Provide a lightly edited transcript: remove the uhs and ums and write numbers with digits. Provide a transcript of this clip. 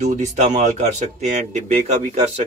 दूध इस्तेमाल कर सकते हैं, डिब्बे का भी कर सकते।